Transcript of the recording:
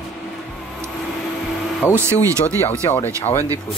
好，燒熱咗啲油之後，我哋炒香啲配料。